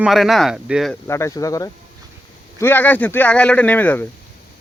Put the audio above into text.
মারে না, দিয়ে লাটাই সোজা করে। তুই আগাইস নি, তুই আগাইলে ওটা নেমে যাবে।